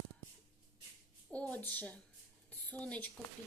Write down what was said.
Отже, сонечко.